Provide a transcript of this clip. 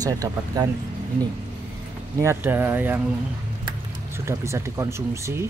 Saya dapatkan ini. Ini ada yang sudah bisa dikonsumsi.